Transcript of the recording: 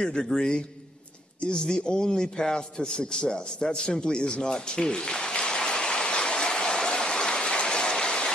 Degree is the only path to success. That simply is not true.